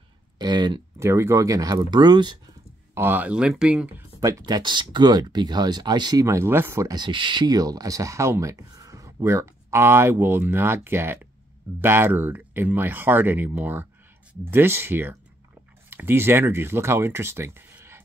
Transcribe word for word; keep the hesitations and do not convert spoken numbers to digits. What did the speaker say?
And there we go again. I have a bruise, uh, limping, but that's good because I see my left foot as a shield, as a helmet, where I will not get battered in my heart anymore. This here, these energies, look how interesting.